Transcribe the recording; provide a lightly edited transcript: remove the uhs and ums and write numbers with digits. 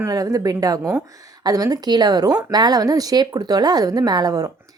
வந்து பெண்ட் ஆகும், அது வந்து கீழே வரும். மேலே வந்து அந்த ஷேப் கொடுத்தோல அது வந்து மேலே வரும்.